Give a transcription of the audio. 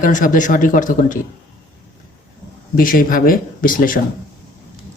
ব্যাকরণ শব্দের সঠিক অর্থ কোনটি? বিশেষভাবে বিশ্লেষণ।